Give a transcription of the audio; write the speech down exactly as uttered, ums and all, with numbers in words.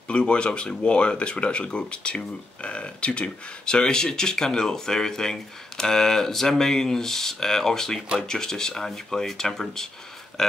Blue Boy's obviously water, this would actually go up to two, uh, two, two. So it's just kind of a little theory thing. Uh, Zenmaines, uh, obviously you play Justice and you play Temperance. Uh,